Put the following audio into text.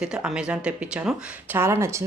అయితే అమెజాన్ తెప్పించాను. చాలా నచ్చింది.